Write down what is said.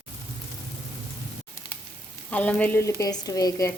అల్లం వెల్లుల్లి పేస్ట్ వేగాక.